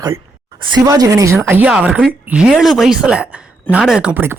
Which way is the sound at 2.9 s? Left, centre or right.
Right.